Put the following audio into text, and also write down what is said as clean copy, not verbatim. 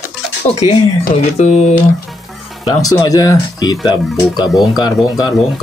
Oke, kalau gitu langsung aja kita buka, bongkar.